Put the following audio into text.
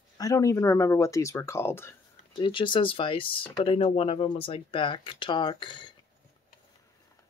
I don't even remember what these were called. It just says Vice, but I know one of them was like Back Talk.